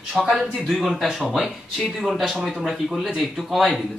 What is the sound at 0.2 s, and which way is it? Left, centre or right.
Speech, centre.